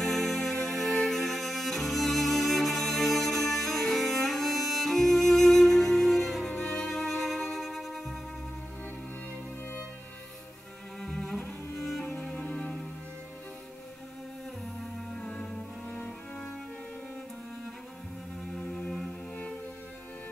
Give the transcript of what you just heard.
(no speech)